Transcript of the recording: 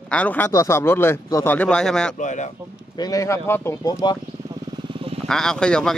ลูกค้าตรวจสอบรถเลย ตรวจสอบเรียบร้อยใช่ไหม เรียบร้อยแล้ว เป็นไงครับ พอตรงปกบ่ เอาขยับมา